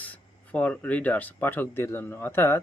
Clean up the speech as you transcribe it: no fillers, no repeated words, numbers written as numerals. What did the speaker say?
For readers, পাঠকদের জন্য। অর্থাৎ।